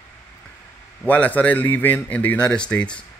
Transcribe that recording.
While I started living in the United States.